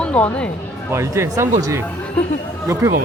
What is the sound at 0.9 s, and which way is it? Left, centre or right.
Speech, right.